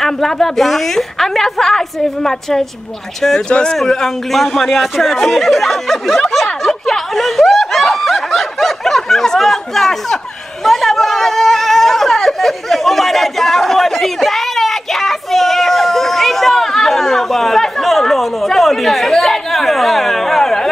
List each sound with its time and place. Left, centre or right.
0.0 s a woman's voice: centre
3.3 s a woman's voice: centre
3.7 s speech: centre
6.3 s snicker: centre
10.6 s a sound: centre